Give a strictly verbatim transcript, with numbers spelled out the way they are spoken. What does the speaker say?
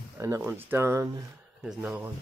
And that one's done. There's another one.